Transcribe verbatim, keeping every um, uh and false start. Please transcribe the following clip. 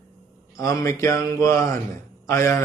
And me can go on. I and